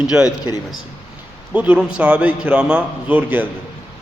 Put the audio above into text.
Ayet-i kerimesi. Bu durum sahabe-i kirama zor geldi.